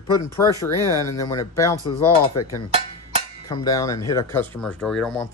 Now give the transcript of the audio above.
Putting pressure in, and then when it bounces off, it can come down and hit a customer's door. You don't want